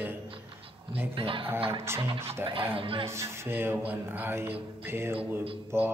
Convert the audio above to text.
Nigga, I change the atmosphere when I appear with bars.